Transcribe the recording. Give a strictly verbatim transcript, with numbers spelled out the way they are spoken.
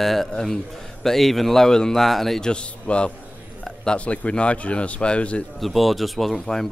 And but even lower than that, and it just, well, that's liquid nitrogen, I suppose. It, the board just wasn't playing.